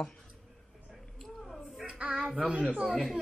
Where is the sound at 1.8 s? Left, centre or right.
Right.